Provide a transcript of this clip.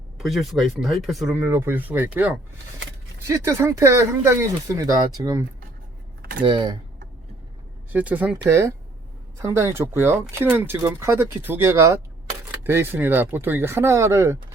보실 수가 있습니다. 하이패스 룸미러 보실 수가 있고요. 시트 상태 상당히 좋습니다. 지금 네, 시트 상태 상당히 좋고요. 키는 지금 카드키 두 개가 되어 있습니다. 보통 이게 하나를